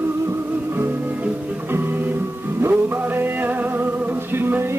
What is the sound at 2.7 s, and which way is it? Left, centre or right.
Music, right.